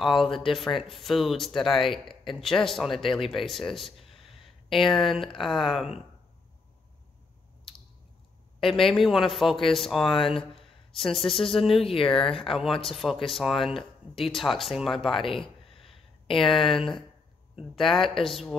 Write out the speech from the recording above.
All the different foods that I ingest on a daily basis. And it made me want to focus on, since this is a new year, I want to focus on detoxing my body. And that is